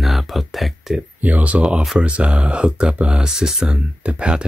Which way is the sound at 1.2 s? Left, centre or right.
Right.